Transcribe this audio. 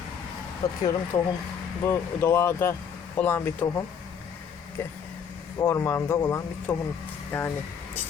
Bakıyorum tohum, bu doğada olan bir tohum. Ormanda olan bir tohum yani.